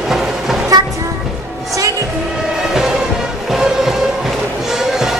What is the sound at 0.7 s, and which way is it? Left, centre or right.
Vehicle, right.